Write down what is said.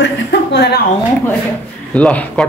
ल।